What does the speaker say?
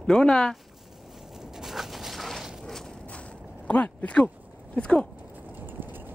Luna. Come on, let's go. Let's go.